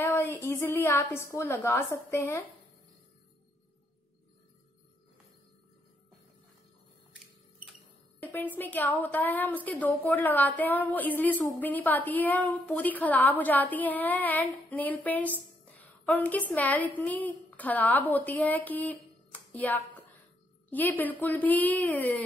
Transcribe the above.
और इजीली आप इसको लगा सकते हैं। नेल पेंट्स में क्या होता है, हम उसके दो कोट लगाते हैं और वो इजीली सूख भी नहीं पाती है और वो पूरी खराब हो जाती है। And nail paints और उनकी स्मेल इतनी खराब होती है कि या ये बिल्कुल भी।